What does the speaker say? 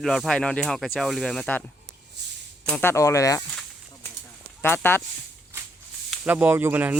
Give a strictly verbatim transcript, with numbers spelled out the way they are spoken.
หลอดไฟเนาะที่เฮาก็จะเอาเลื่อยมาตัด ต้องตัดออกเลยแหละ ตัดตัด เราบอกอยู่มันนั้น.